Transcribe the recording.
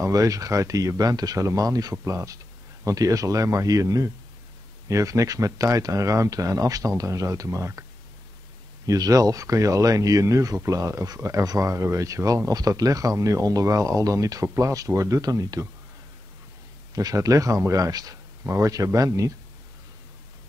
Aanwezigheid die je bent is helemaal niet verplaatst. Want die is alleen maar hier nu. Die heeft niks met tijd en ruimte en afstand en zo te maken. Jezelf kun je alleen hier nu ervaren, weet je wel. En of dat lichaam nu onderwijl al dan niet verplaatst wordt, doet er niet toe. Dus het lichaam reist, maar wat jij bent niet.